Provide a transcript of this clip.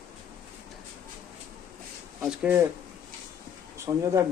আজকে সঞ্জয় দা।